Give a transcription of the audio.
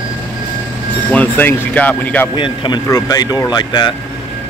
This is one of the things you got when you got wind coming through a bay door like that.